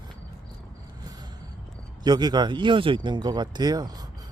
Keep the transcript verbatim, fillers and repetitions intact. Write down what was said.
여기가 이어져 있는 것 같아요.